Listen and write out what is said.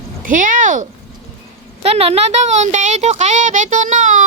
Thiab, tuaj nram no tuaj mus ntes ib tug qaib peb tuaj noj.